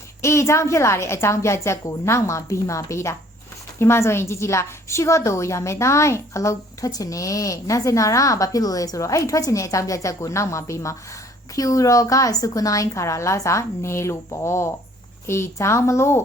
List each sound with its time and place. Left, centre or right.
0.2 s a woman's voice: left
11.5 s a woman's voice: left